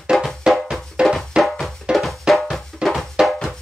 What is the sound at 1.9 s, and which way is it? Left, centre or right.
Music, centre.